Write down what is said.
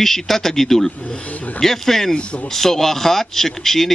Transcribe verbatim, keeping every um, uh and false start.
שיטת הגידול. גפן סורחת, שהיא